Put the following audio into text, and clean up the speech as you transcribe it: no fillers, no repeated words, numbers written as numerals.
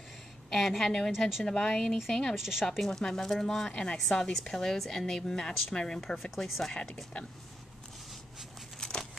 and had no intention to buy anything. I was just shopping with my mother-in-law, and I saw these pillows and they matched my room perfectly, so I had to get them.